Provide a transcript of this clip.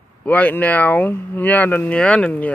Right now. Yeah.